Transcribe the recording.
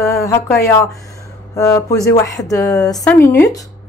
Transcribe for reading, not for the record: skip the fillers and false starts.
هكايا poser واحد 5 minutes.